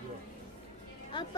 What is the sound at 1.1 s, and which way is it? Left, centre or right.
Music, centre.